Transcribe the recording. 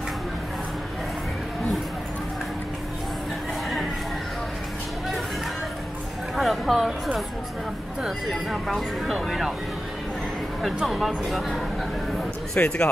它的泡吃得出是那个真的是有那个 brown sugar 的味道，很重的 brown sugar。所以这个。